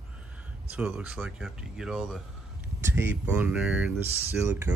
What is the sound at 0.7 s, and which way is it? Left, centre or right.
Speech, centre.